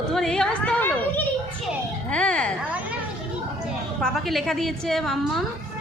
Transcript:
তোমার এই অবস্থা হলো। হ্যাঁ, পাপাকে লেখা দিয়েছে মাম্মাম।